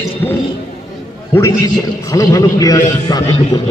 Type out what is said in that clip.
পরিচিত ভালো ভালো প্লেয়ার তা কিন্তু।